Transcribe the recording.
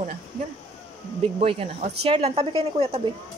Muna. Ganun. Big boy ka na. O, share lang. Tabi kayo ni Kuya, tabi.